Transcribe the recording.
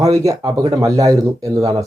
സ്വാഭാവിക അപകടമല്ലായിരുന്നു എന്നതാണ്.